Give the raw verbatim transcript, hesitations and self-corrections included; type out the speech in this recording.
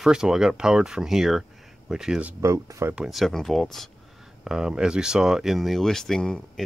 First of all, I got it powered from here, which is about five point seven volts. Um, as we saw in the listing, it